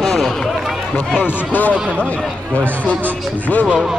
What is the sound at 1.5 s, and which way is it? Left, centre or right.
Speech, left.